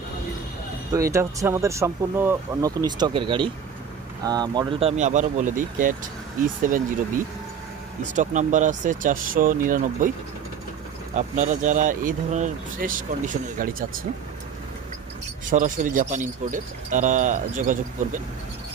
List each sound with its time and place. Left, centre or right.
0.9 s speech: centre; by 6.8 s right
8.1 s speech: right
11.1 s speech: right
15.4 s speech: right